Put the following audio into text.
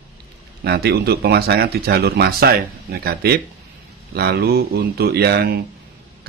Nanti untuk pemasangan di jalur massa ya, negatif. Lalu untuk yang